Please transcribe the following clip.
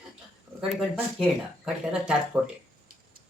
ಕಡಿಕೊಂಡು ಬಂದು ಕೇಳ ಕಡಿಕೆಲ್ಲ ತರ್ಕೊಟ್ಟೆ.